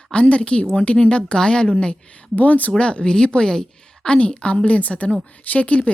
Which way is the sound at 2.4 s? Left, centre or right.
Left.